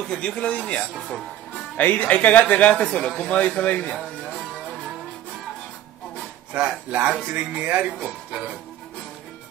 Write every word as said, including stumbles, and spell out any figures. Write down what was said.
Dibuje la dignidad, por favor. Ahí, ahí cagaste, cagaste solo. ¿Cómo va a dibujar la dignidad? O sea, la antidignidad eres vos, claramente.